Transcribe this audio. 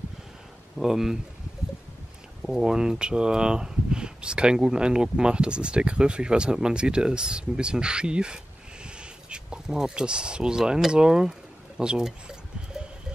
Und was keinen guten Eindruck macht, das ist der Griff. Ich weiß nicht, ob man sieht, der ist ein bisschen schief. Ich guck mal, ob das so sein soll. Also.